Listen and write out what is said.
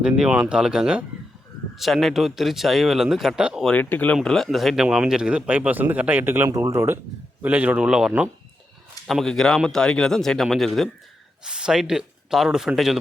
Tindivanam தாலுக்காங்க. Chennai to Trichy ஹைவேலேருந்து கரெக்டாக ஒரு 8 கிலோமீட்டரில் இந்த சைட் நமக்கு அமைஞ்சிருக்குது. பைபாஸ்லேருந்து கரெக்டாக 8 கிலோமீட்டர் உள் road, village road உள்ளே வரணும். நமக்கு கிராமத்து அருகில் தான் சைட் அமைஞ்சிருக்குது. சைட்டு தார் ரோடு ஃப்ரண்டேஜ் வந்து.